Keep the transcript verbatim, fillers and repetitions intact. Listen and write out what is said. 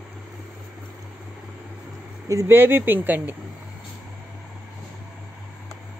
ఇది baby pink అండి.